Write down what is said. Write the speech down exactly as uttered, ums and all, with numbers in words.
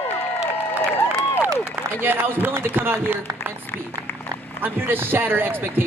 And yet I was willing to come out here and speak. I'm here to shatter expectations.